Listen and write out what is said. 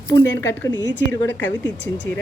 ఇప్పుడు నేను కట్టుకుని ఈ చీర కూడా కవిత ఇచ్చిన చీర.